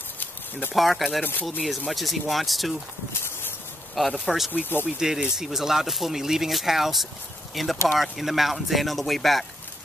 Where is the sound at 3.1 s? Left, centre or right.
Left.